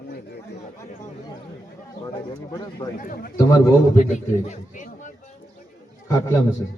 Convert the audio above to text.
તમારે બહુ ઊભી નથી થઈ, ખાટલામાં છે.